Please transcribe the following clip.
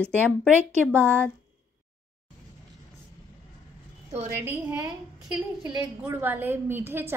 मिलते हैं ब्रेक के बाद। तो रेडी है खिले खिले गुड़ वाले मीठे।